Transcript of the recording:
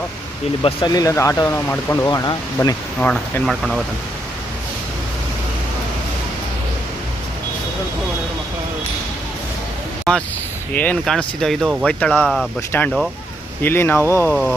ಇಲ್ಲಿ ಬಸ್ಸಲ್ಲಿ ಇಲ್ಲಾಂದ್ರೆ ಆಟೋನ ಮಾಡ್ಕೊಂಡು ಹೋಗೋಣ ಬನ್ನಿ, ನೋಡೋಣ ಏನು ಮಾಡ್ಕೊಂಡು ಹೋಗುತ್ತಂತ. ಏನು ಕಾಣಿಸ್ತಿದೆ ಇದು ಹೊಯ್ಸಳ ಬಸ್ ಸ್ಟ್ಯಾಂಡು. ಇಲ್ಲಿ ನಾವು.